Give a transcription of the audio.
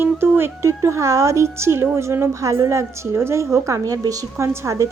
কিন্তু একটু একটু হাওয়া দিচ্ছিল, ওই জন্য ভালো লাগছিল। যাই হোক, আমি আর বেশিক্ষণ ছাদে